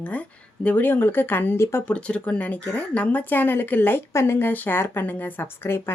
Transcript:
இந்த வீடியோ உங்களுக்கு கண்டிப்பாக பிடிச்சிருக்குன்னு நினைக்கிறேன். நம்ம சேனலுக்கு லைக் பண்ணுங்கள், ஷேர் பண்ணுங்கள், சப்ஸ்கிரைப்.